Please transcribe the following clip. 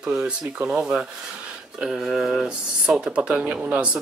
silikonowe. Są te patelnie u nas.